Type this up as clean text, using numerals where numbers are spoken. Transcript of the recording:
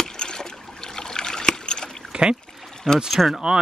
Okay, now let's turn on.